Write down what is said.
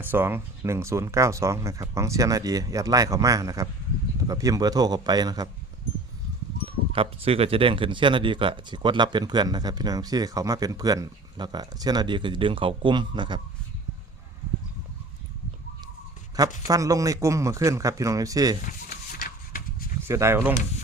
21092นะครับของเซียนนาดี add ไลน์เข้ามานะครับแล้วก็พิมพ์เบอร์โทรเข้าไปนะครับ ครับชื่อก็จะเด้งขึ้นเซียนนาดีก็สิกดรับเป็นเพื่อนนะครับ พี่น้องที่เขามาเป็นเพื่อน แล้วก็เซียนนาดีก็จะดึงเขากลุ่มนะครับ ครับฟันลงในกลุ่มเมื่อคืนครับพี่น้อง FC เสียดายเอาลง